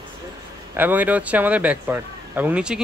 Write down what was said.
এবং এটা হচ্ছে আমাদের ব্যাক পার্ট, এবং নিচে।